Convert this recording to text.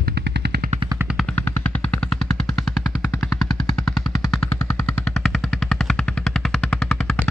(no speech)